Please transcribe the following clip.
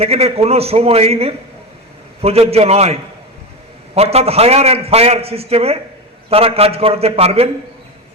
সেখানে কোনো শ্রম আইনের প্রযোজ্য নয়, অর্থাৎ higher and fire সিস্টেমে তারা কাজ করাতে পারবেন।